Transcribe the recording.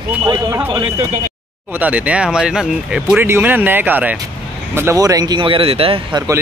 बता देते हैं, हमारे ना पूरे डीयू में ना नैक आ रहा है, मतलब वो रैंकिंग वगैरह देता है हर कॉलेज।